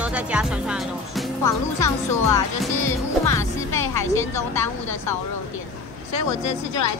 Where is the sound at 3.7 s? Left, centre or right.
Left.